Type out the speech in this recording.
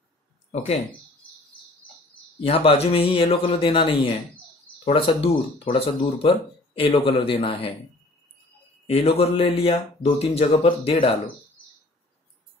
Okay, यहाँ बाजू में ही येलो कलर देना नहीं है, थोड़ा सा दूर पर येलो कलर देना है। येलो कलर ले लिया, 2-3 जगह पर दे डालो।